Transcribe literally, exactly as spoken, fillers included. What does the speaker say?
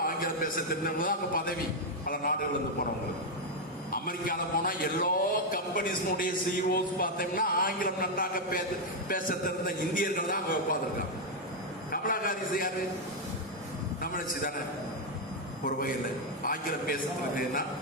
ஆங்கிலம் பேச தெரிந்தவங்க தான் அங்கே பதவி. பல நாடுகள் இருந்து போனவங்களுக்கு. அமெரிக்கால போனா எல்லா கம்பெனிஸ்னுடைய சிஇஓஸ் பார்த்தோம்னா ஆங்கிலம் நன்றாக பேச பேச தெரிந்த இந்தியர்கள் தான் அங்கே உட்காந்துருக்காங்க. கமலா ஹாரிஸ் யாரு? தமிழச்சி தானே. ஒரு வகையில் ஆங்கிலம் பேச தெரிந்ததுன்னா.